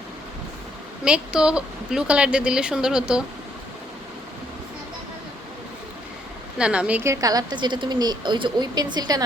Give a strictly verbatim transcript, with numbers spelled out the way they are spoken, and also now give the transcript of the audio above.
মেঘ তো blue colour দিয়ে দিলে সুন্দর হতো। না না, মেঘের কালারটা যেটা তুমি ওই যে ওই পেন্সিলটা।